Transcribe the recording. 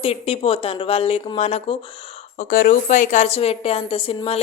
తిట్టిపోతాండ్రు. వాళ్ళు మనకు ఒక రూపాయి ఖర్చు పెట్టే అంత సినిమా.